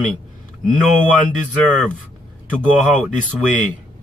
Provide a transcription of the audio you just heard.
Me. No one deserve to go out this way.